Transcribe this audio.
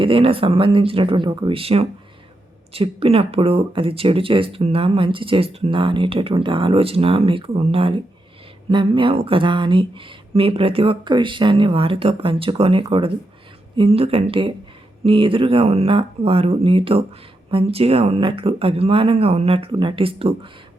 ఏదైనా సంబంధించినటువంటి ఒక విషయం చెప్పినప్పుడు అది చెడు చేస్తుందా, మంచి చేస్తుందా అనేటటువంటి ఆలోచన మీకు ఉండాలి. నమ్మావు కదా అని మీ ప్రతి ఒక్క విషయాన్ని వారితో పంచుకోనేకూడదు. ఎందుకంటే నీ ఎదురుగా ఉన్న వారు నీతో మంచిగా ఉన్నట్లు, అభిమానంగా ఉన్నట్లు నటిస్తూ.